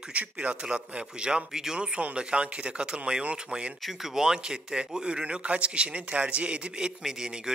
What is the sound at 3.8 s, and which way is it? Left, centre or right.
Speech, centre.